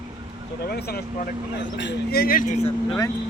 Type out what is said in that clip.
So ರೆವೆನ್ಸ್ ಅನ್ನೋ ಪ್ರಾಡಕ್ಟನ್ನು ಹೇಳ್ತೀನಿ ಸರ್. ರೆವೆನ್.